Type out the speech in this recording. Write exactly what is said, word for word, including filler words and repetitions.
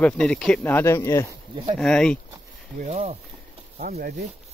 Both need a kip now, don't you? Yes. Hey. We are. I'm ready.